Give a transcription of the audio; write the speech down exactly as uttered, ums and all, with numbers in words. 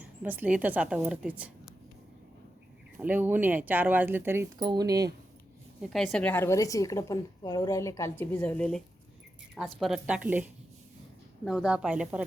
बसले इथंच आता वरतीच. लय ऊन आहे, चार वाजले तरी इतकं ऊन आहे. हे काय सगळे हरभरेचे इकडं पण वाळू राहिले, कालचे भिजवलेले, आज परत टाकले. नऊ दहा पाहिले परत.